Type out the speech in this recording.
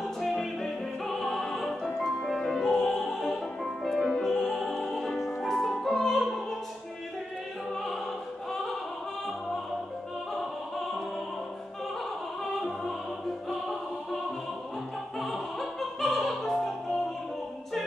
Cederà. No, no, questo cor non cederà. Ah, ah, ah, ah, ah, ah, ah, questo cor non.